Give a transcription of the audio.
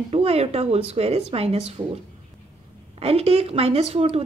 2 iota whole square is minus 4. I'll take minus 4 to